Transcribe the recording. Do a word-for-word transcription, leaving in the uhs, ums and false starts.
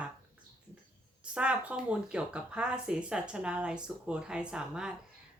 ทราบข้อมูลเกี่ยวกับผ้าศรีสัชนาลัยสุโขทัยสามารถ